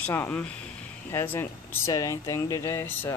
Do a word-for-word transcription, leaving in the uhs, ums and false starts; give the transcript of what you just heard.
Something. Hasn't said anything today, so.